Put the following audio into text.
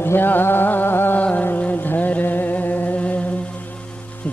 ध्यान धर।